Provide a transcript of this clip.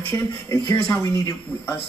And here's how we need us.